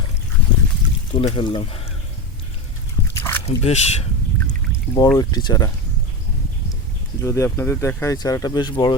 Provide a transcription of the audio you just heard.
তুলে ফেললাম। বেশ বড় একটি চারা, যদি আপনাদের দেখাই চারাটা বেশ বড়।